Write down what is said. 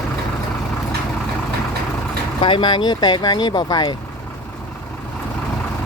ไฟมางี้แตกมางี้บ่ไฟ